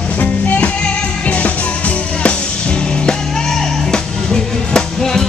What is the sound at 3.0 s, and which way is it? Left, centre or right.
Music, centre.